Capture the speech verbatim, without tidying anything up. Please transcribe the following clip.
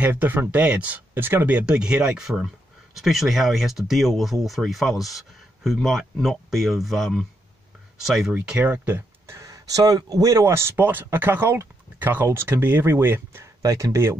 Have different dads. It's going to be a big headache for him, especially how he has to deal with all three fellas who might not be of um, savoury character. So where do I spot a cuckold? Cuckolds can be everywhere. They can be at